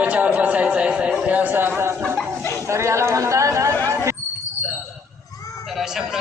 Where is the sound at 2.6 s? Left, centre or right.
Right.